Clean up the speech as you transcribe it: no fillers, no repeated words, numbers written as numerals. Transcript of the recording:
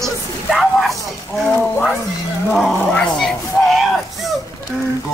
Oh, no.